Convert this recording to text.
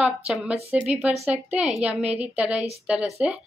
आप चम्मच से भी भर सकते हैं या मेरी तरह इस तरह से।